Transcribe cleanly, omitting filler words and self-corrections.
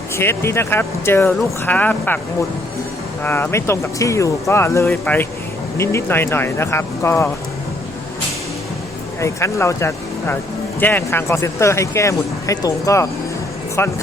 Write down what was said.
เคสนี้นะครับเจอลูกค้าปักหมุด ไม่ตรงกับที่อยู่ก็เลยไปนิดๆหน่อยๆนะครับ ก็ ไอ้ครั้นเราจะแจ้งทาง call center ให้แก้หมุดให้ตรงก็ ค่อน